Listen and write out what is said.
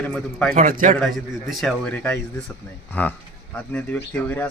मधून पाहिलं तर दगडाची दिशा वगैरे काहीच दिसत नाही. अज्ञात व्यक्ती वगैरे.